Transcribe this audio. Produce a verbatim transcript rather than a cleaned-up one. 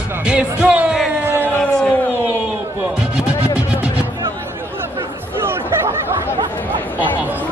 E stop!